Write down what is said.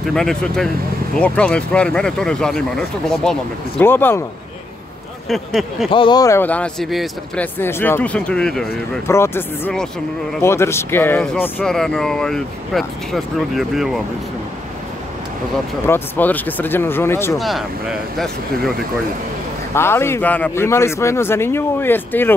Ti meni sve te lokalne stvari, mene to ne zanima, nešto globalno me pita. Globalno? Pa dobro, evo danas je bio ispred predsedništva. I tu sam te video. Protest I vrlo sam podrške. Razočaran, 5-6 ljudi je bilo, mislim. Razočaran. Protest podrške Srđanu Žuniću. Ja znam, bre, gde su ti ljudi koji Ali imali smo jednu zanimljivu uvertiru.